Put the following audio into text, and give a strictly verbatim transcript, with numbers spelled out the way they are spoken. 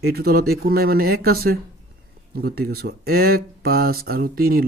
এইটোৰ তলত একো নাই মানে এক আছে। গতিকে চোৱা, এক, পাঁচ আৰু তিনি।